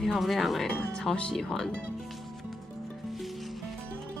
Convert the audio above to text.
漂亮哎，超喜欢的。